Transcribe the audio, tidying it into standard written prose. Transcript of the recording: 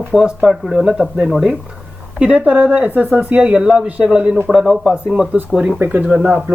First part ವಿಡಿಯೋನ ತಪ್ಪದೆ ನೋಡಿ. ಇದೇ ತರಹದ SSLCಯ ಎಲ್ಲ ವಿಷಯಗಳಲ್ಲಿನೂ ಕೂಡ ನಾವು ಪಾಸಿಂಗ್ ಮತ್ತು ಸ್ಕೋರಿಂಗ್ ಪ್ಯಾಕೇಜ್ಗಳನ್ನು ಅಪ್ಲೋಡ್.